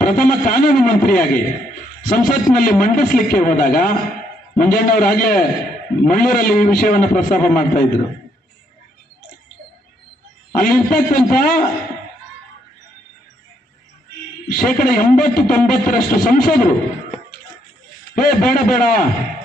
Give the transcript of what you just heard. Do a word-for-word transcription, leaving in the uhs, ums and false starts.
ಪ್ರಥಮ ಕಾನೂನು ಮಂತ್ರಿಯಾಗಿ ಸಂಸತ್ತಿನಲ್ಲಿ ಮಂಡಿಸ್ಲಿಕ್ಕೆ ಹೋದಾಗ, ಮಂಜಣ್ಣವರಾಗ್ಲೇ ಮಳ್ಳೂರಲ್ಲಿ ಈ ವಿಷಯವನ್ನು ಪ್ರಸ್ತಾಪ ಮಾಡ್ತಾ ಇದ್ರು. ಅಲ್ಲಿರ್ತಕ್ಕಂಥ ಶೇಕಡ ಎಂಬತ್ತು ತೊಂಬತ್ತರಷ್ಟು ಸಂಸದರು, ಏ ಬೇಡ ಬೇಡ.